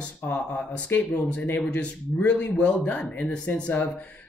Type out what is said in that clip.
escape rooms, and they were just really well done in the sense of